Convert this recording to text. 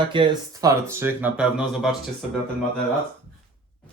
Takie z twardszych na pewno, zobaczcie sobie ten materac.